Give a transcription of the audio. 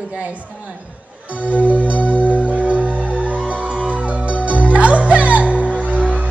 Guys, come on. Tahu tak?